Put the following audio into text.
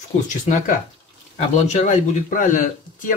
Вкус чеснока. А бланшировать будет правильно тем,